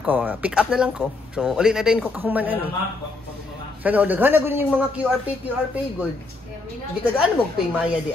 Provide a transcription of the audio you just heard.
Ko, pick up na lang ko. So, uli na din ko kahuman ani. Sana daghan na gud yung mga QR Pay, QR Pay good. Gitagaan mo PayMaya di.